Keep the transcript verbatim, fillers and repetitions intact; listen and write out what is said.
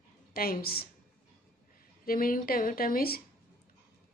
Times remaining term, term is.